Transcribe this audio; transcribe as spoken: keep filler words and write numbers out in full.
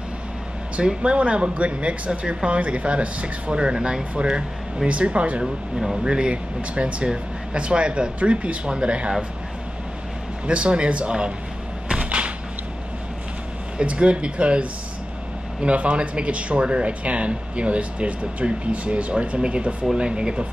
So you might wanna have a good mix of three prongs. Like if I had a six footer and a nine footer, I mean, these three prongs are, you know, really expensive. That's why the three piece one that I have, this one is, um, it's good because, you know, if I wanted to make it shorter, I can. You know, there's, there's the three pieces, or I can make it the full length and get the